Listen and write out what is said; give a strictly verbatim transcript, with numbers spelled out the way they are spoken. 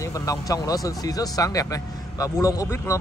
Những phần lòng trong của nó sơn xi rất sáng đẹp này, và bu lông ốc vít của nó.